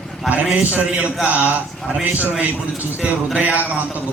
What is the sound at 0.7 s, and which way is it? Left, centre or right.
A man's voice, right.